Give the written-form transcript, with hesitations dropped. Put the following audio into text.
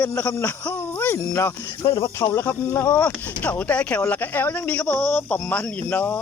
นะครับเนาะโอ้ยเนาะก็เรียกว่าเฒ่าแล้วครับเนาะเฒ่าแต่แขวหลักแอลยังดีครับผมประมาณนี้เนาะ